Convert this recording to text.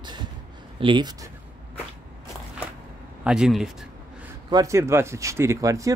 Лифт. Один лифт. Квартир 24 квартир.